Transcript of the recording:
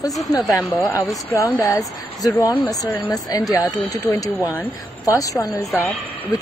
1st of November, I was crowned as Zurong Mr. and Miss India 2021, first runners-up, which